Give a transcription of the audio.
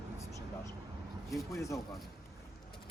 I w sprzedaży. Dziękuję za uwagę.